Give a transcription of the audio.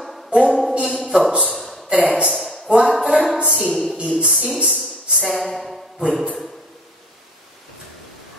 1 i 2, 3, 4, 5 i 6, 7, 8.